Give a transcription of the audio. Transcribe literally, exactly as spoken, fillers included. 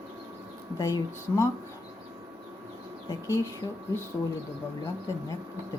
Дають смак такий, що і солі додати не потрібно.